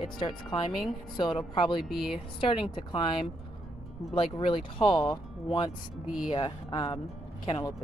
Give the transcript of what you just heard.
It starts climbing, so it'll probably be starting to climb like really tall once the cantaloupe.